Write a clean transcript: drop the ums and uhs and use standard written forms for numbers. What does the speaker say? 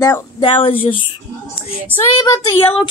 That was just... Sorry about the yellow.